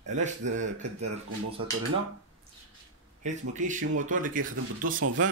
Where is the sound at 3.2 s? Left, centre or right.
Right.